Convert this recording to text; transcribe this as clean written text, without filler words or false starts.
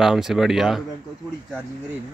आराम से बढ़िया। पावर बैंक को थोड़ी चार्जिंग रही।